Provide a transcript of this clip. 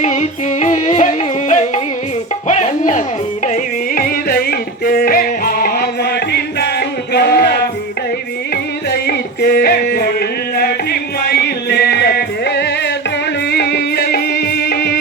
நல்ல தினை வீதைத்தே. ஆமடி தங்கம். தினை வீதைத்தே. சொல்லடி மயிலே. தேர்மொழியை.